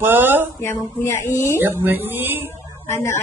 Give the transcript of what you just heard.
Yang mempunyai Yang mempunyai anak.